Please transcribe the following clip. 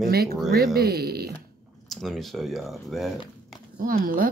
McRibby. Let me show y'all that. Oh, I'm